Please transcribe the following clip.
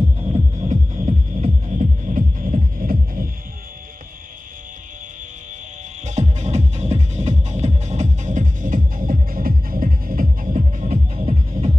(no speech)